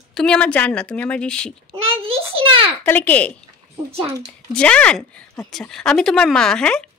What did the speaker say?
তুমি আমার জান না, তুমি আমার ঋষি। না, ঋষি না। তাহলে কে? জান। জান? আচ্ছা, আমি তোমার মা। হ্যাঁ।